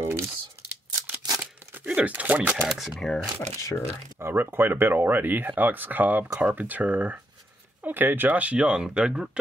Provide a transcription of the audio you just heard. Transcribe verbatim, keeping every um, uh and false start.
Maybe there's twenty packs in here. Not sure. Uh, ripped quite a bit already. Alex Cobb, Carpenter. Okay, Josh Jung.